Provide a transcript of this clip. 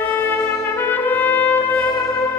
(no speech)